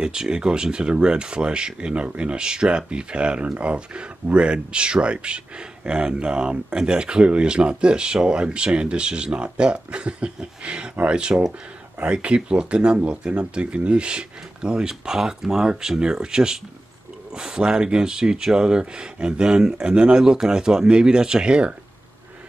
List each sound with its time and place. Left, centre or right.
0.0 s speech: centre